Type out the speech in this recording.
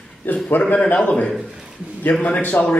Just put them in an elevator. Give them an acceleration.